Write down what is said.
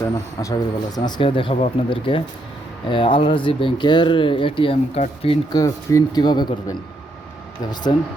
আশা করি ভালো আছেন। আজকে দেখাবো আপনাদেরকে আলরাজি ব্যাংকের ATM card print কীভাবে করবেন, বুঝতে পারছেন?